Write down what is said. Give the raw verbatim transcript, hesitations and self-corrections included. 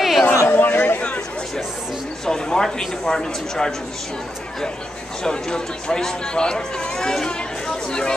So the marketing department's in charge of the store. Yeah. So do you have to price the product? Yeah. We